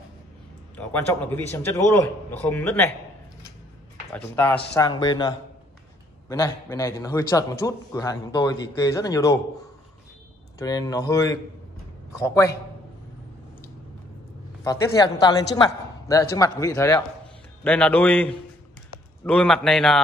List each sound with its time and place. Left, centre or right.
0.7 s a man's voice: centre
4.1 s a man's voice: centre
10.6 s a man's voice: centre
14.6 s a man's voice: centre